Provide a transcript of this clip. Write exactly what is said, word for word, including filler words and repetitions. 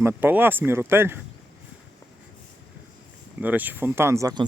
Медпалас, Міротель. До речі, фонтан за.